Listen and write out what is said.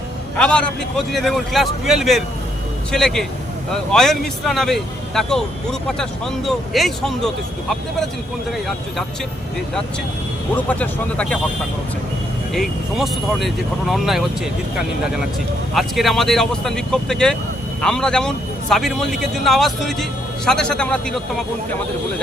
আবার আপনি খোঁজ নিয়ে দেখুন, ক্লাস 12-এর ছেলেকে অয়ন মিশ্রা নামে, তাকেও গরু পাচার সন্দেহ, এই সন্দেহতে শুধু ভাবতে পেরেছেন কোন জায়গায় রাজ্য যাচ্ছে, দেশ যাচ্ছে, গরু পাচার সন্দেহ তাকে হত্যা করেছে। এই সমস্ত ধরনের যে ঘটনা অন্যায় হচ্ছে, ধিক্কার নিন্দা জানাচ্ছি। আজকের আমাদের অবস্থান বিক্ষোভ থেকে আমরা যেমন সাবির মল্লিকের জন্য আওয়াজ তুলেছি, সাথে সাথে আমরা তিলোত্তমা বোনকে আমাদের ভুলে।